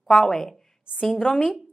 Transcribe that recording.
Qual é? Síndrome